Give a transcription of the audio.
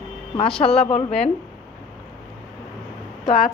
মাশাল্লাহ বলবেন। তো।